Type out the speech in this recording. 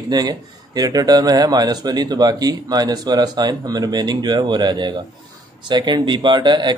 देंगे। Greater term है minus वाली, तो बाकी माइनस वाला साइन हमें रिमेनिंग जो है वो रह जाएगा। Second B part है।